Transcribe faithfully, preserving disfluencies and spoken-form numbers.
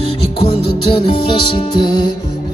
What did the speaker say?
Y cuando te necesité.